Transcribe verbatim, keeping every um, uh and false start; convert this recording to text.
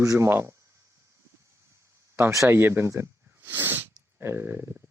Дуже мало. Там ще є бензин. Е,